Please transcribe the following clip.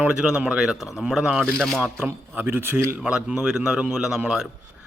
നോളജുകൾ നമ്മുടെ കയ്യിലെത്തണം. നമ്മുടെ നാടിന്റെ മാത്രം അഭിരുചിയിൽ വളർന്നു വരുന്നവരൊന്നുമല്ല നമ്മളാരും.